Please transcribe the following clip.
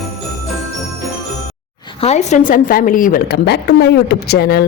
Hi friends and family, welcome back to my YouTube channel.